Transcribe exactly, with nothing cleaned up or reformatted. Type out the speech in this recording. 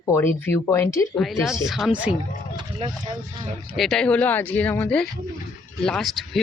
পরের ভিউ পয়েন্টের উদ্দেশ্যে। সামসিং, এটাই হলো আজকের আমাদের লাস্ট ভিউ।